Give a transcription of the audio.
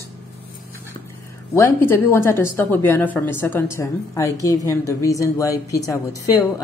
When Peter B wanted to stop Obiano from his second term, I gave him the reason why Peter would fail.